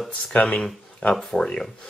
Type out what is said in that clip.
What's coming up for you.